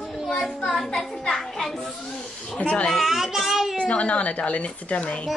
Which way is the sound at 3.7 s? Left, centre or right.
Left.